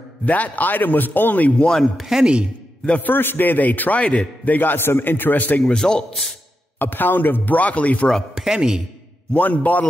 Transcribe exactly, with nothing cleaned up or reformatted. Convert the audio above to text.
That item was only one penny. The first day they tried it, they got some interesting results. A pound of broccoli for a penny. One bottle